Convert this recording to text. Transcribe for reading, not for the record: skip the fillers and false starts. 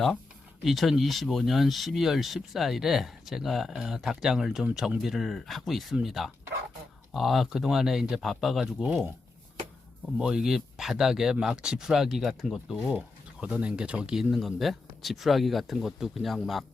2025년 12월 14일에 제가 닭장을 좀 정비를 하고 있습니다. 그동안에 이제 바빠가지고 뭐 이게 바닥에 막 지푸라기 같은 것도 걷어낸 게 저기 있는 건데, 지푸라기 같은 것도 그냥 막